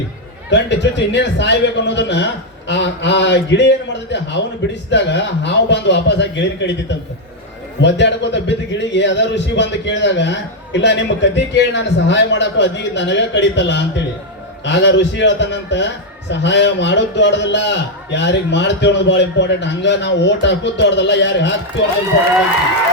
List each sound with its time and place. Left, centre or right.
0.5 s a man's voice: left
7.8 s a man's voice: left